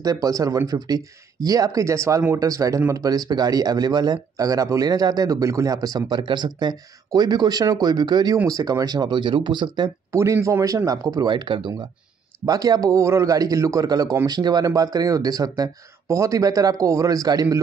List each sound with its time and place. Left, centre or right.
0.0 s speech: right
0.7 s speech: right
7.6 s speech: right
8.5 s speech: right
10.1 s speech: right
10.9 s speech: right
12.4 s speech: right
16.1 s speech: right